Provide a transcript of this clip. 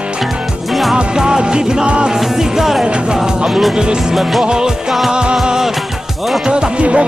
Nějaká divná cigareta. A mluvili jsme o holkách. A taky o